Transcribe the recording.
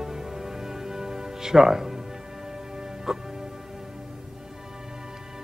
Child.